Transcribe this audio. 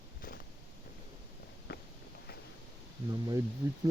На майбутнє.